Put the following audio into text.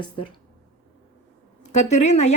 Катерина, я.